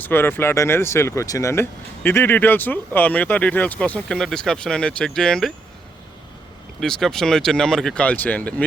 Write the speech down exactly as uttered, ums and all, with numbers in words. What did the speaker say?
Square flat అనేది సేల్కి వచ్చిందండి. ఇది డీటెయిల్స్. మిగతా డీటెయిల్స్ కోసం కింద డిస్క్రిప్షన్ అనేది చెక్ చేయండి. డిస్క్రిప్షన్లో ఇచ్చే నెంబర్కి కాల్ చేయండి. మీ.